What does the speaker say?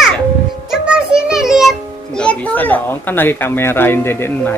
Ya. Coba sini lihat. Nggak bisa dong, kan lagi kamerain Dede Nai.